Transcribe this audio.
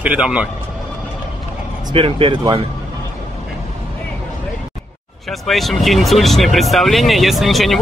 Передо мной. Теперь он перед вами. Сейчас поищем какие-нибудь уличные представления. Если ничего не